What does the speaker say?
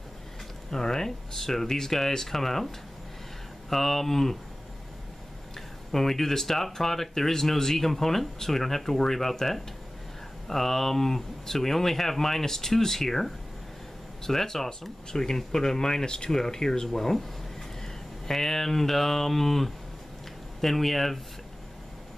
All right, so these guys come out. When we do this dot product, there is no z component, so we don't have to worry about that. So we only have minus 2's here, so that's awesome. So we can put a minus 2 out here as well. And then we have